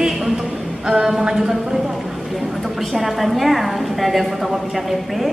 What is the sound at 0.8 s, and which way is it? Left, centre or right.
Speech, centre.